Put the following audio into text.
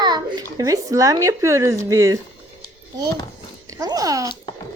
Evet, slime yapıyoruz biz. Bu ne?